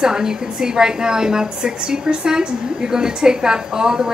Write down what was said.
On, you can see right now I'm at 60%. You're going to take that all the way.